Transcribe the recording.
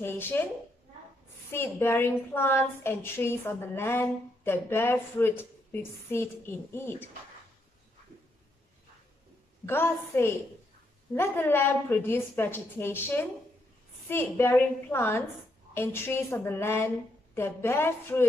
Seed-bearing plants and trees on the land that bear fruit with seed in it. God said, "Let the land produce vegetation, seed-bearing plants and trees on the land that bear fruit.